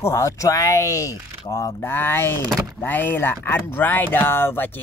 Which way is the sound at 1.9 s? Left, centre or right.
Left.